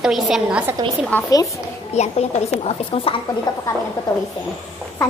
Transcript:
Tourism, no? Sa tourism office. Yan po yung tourism office kung saan po dito po kami nagto-tourism.